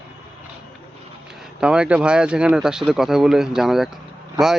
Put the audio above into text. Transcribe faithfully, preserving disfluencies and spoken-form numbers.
তো আমার একটা ভাই আছে এখানে, তার সাথে কথা বলে জানা যাক। ভাই।